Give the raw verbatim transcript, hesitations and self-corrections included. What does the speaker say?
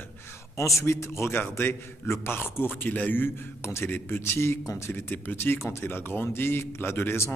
Ensuite, regardez le parcours qu'il a eu quand il est petit, quand il était petit, quand il a grandi, l'adolescence.